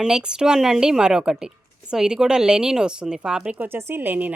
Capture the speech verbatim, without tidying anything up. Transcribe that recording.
Next one అండి మరొకటి. So ఇది కూడా లెనిన్ వస్తుంది. ఫ్యాబ్రిక్ వచ్చేసి లెనిన్.